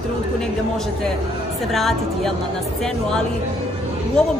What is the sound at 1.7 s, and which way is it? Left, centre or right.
Speech, centre.